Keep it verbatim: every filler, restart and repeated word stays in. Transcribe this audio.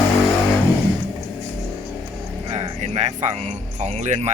อ่าเห็นไหมฝั่งของเรือนไม้